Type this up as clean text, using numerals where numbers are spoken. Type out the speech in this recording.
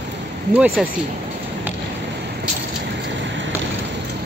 No es así.